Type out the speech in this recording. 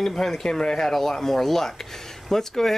Behind the camera, I had a lot more luck. Let's go ahead.